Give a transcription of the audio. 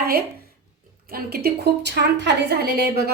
आहे आणि किती खूप छान थाली झालेली आहे बघा.